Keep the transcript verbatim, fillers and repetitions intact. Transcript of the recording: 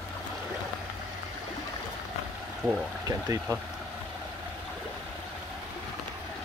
Whoa, getting deeper.